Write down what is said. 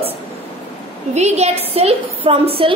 We get silk from silk.